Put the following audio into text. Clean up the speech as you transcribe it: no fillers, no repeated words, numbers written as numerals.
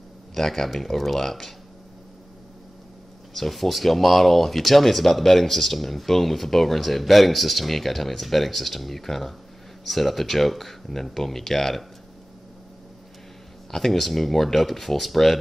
That guy being overlapped. So full-scale model. If you tell me it's about the betting system, and boom, we flip over and say betting system, you ain't got to tell me it's a betting system. You kind of set up the joke, and then boom, you got it. I think this will be more dope at full spread.